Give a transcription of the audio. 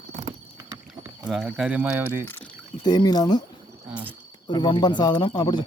അതാ കാര്യമായ ഒരു തേമീനാണ്, ഒരു വമ്പൻ സാധനം. ആ, പിടിച്ചു.